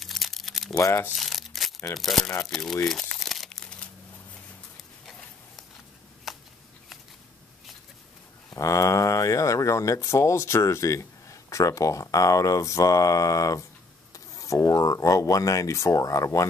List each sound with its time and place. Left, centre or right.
0.0 s crumpling: centre
0.7 s speech: left
1.1 s crumpling: centre
2.0 s speech: centre
2.9 s crumpling: centre
6.3 s a sound: centre
8.5 s speech: left